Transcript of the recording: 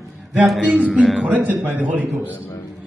There are things being corrected by the Holy Ghost.